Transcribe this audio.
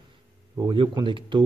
O Conector.